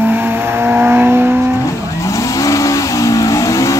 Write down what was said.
(no speech)